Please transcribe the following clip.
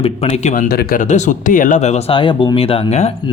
விற்பனைக்கு வந்திருக்கிறது. சுற்றி எல்லாம் விவசாய பூமி தாங்க.